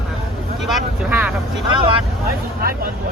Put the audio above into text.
กี่วัน 15 ครับ 15 วัน